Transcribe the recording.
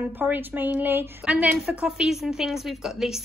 Porridge mainly. And then for coffees and things, we've got this